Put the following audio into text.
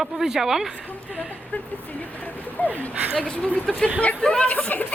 Powiedziałam. Skąd ona tak perfekcyjnie potrafi to mówić? Jak już mówi to 15 raz.